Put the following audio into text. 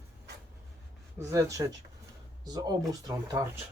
Zetrzeć z obu stron tarczy.